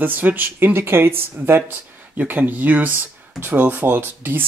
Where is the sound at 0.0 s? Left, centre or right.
Right.